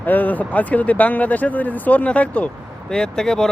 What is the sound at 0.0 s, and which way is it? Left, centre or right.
Speech, left.